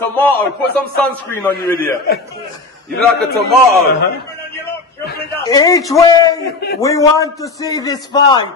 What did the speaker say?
Tomato, put some sunscreen on you, idiot. You look like a tomato. Each way we want to see this fight.